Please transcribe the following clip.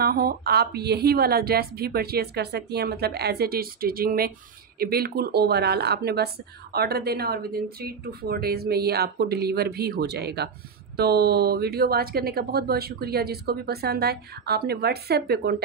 हो, आप यही वाला ड्रेस भी परचेज़ कर सकती हैं, मतलब as it is stitching में बिल्कुल ओवरऑल आपने बस ऑर्डर देना और within 3 to 4 days में ये आपको डिलीवर भी हो जाएगा। तो वीडियो वॉच करने का बहुत बहुत शुक्रिया। जिसको भी पसंद आए आपने व्हाट्सएप पे कॉन्टैक्ट।